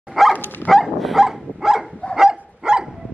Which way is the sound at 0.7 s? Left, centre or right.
Centre.